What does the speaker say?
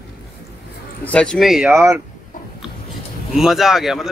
सच में यार मज़ा आ गया। मतलब।